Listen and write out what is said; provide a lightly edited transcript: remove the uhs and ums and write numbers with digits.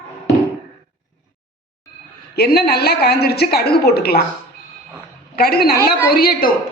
எண்ணெய் நல்லா காஞ்சிருச்சு, கடுகு போட்டுக்கலாம். கடுகு நல்லா பொரியட்டும்.